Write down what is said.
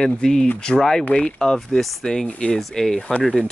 And the dry weight of this thing is 120